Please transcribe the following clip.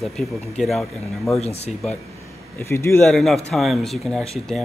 That people can get out in an emergency. But if you do that enough times, you can actually damage.